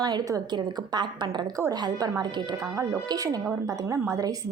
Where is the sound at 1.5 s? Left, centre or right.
Right.